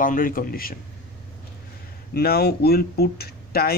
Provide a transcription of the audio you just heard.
Boundary condition. Now we'll put time.